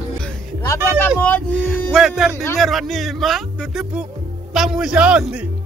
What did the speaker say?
Lá pamodi. Ué, ter dinheiro anima, do tipo, estamos aonde?